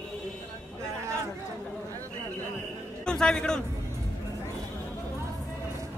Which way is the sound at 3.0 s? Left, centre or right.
Centre.